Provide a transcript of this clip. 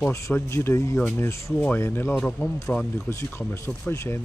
Posso agire io nei suoi e nei loro confronti, così come sto facendo.